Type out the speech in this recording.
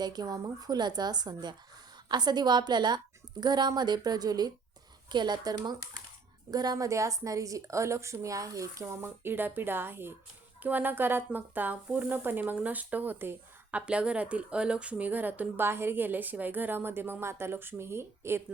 किंवा मग फुलाचा असून द्या. असा दिवा आपल्याला घरामध्ये प्रज्वलित केला तर मग घरामध्ये असणारी जी अलक्ष्मी आहे किंवा मग इडापिडा आहे किंवा नकारात्मकता पूर्णपणे मग नष्ट होते. आपल्या घरातील अलक्ष्मी घरातून बाहेर गेल्याशिवाय घरामध्ये मग माता लक्ष्मी ही येत.